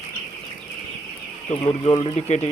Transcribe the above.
তো মুরগি অলরেডি কেটে।